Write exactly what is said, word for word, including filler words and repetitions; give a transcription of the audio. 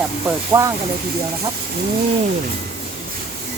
เปิดกว้างกันเลยทีเดียวนะครับ นี่